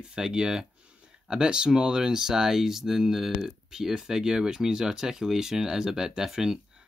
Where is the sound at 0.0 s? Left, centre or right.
Centre.